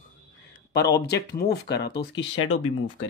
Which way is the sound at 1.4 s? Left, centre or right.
Left.